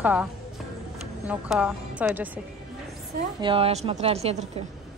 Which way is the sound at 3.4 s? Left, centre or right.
Centre.